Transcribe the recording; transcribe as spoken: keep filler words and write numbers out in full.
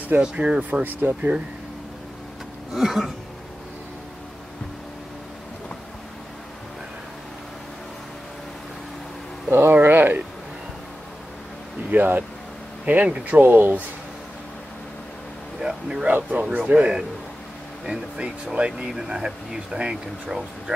Step here, first step here. All right. You got hand controls. Yeah, neuropathy up on the steering real bad. wheel. And the feet, so late in the evening I have to use the hand controls for driving.